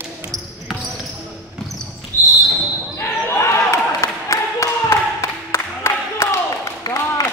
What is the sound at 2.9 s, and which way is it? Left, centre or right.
Basketball bounce, left.